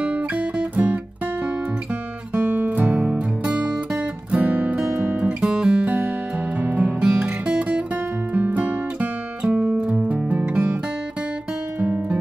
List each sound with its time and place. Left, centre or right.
0.0 s music: right
11.8 s music: right